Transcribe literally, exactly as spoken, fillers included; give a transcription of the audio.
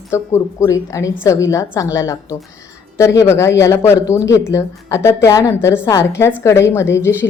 कुरकुरीत आणि चवीला चांगला लागतो. तर हे बघा, याला परतून घेतलं. आता त्यानंतर सारख्याच कढईमध्ये जे शिल्लक